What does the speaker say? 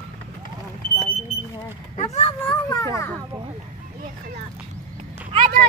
और स्लाइडें भी हैं, इसको क्या बोलते हैं।